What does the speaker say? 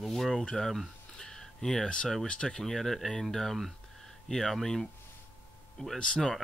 The world. Yeah, so we're sticking at it, and yeah, I mean, it's not.